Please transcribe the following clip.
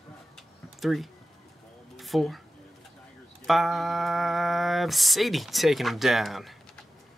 3, 4, 5. Sadie taking him down.